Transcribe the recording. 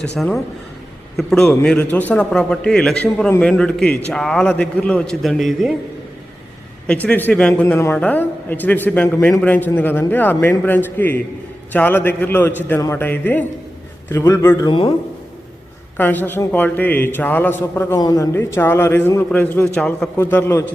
చేశాను. ఇప్పుడు మీరు చూస్తున్న ప్రాపర్టీ లక్ష్మీపురం మెయిన్ రోడ్కి చాలా దగ్గరలో వచ్చిందండి. ఇది హెచ్డిఎఫ్సి బ్యాంక్ ఉందన్నమాట. HDFC bank main branch ఉంది కదండి, ఆ మెయిన్ బ్రాంచ్కి చాలా దగ్గరలో వచ్చింది అనమాట. ఇది triple bedroom, construction quality చాలా సూపర్గా ఉందండి. చాలా రీజనబుల్ ప్రైస్లో, చాలా తక్కువ ధరలో వచ్చింది.